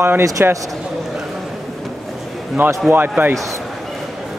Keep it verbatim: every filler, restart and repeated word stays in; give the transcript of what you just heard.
On his chest. Nice wide base.